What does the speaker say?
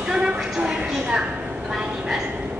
磯の口行きが参ります。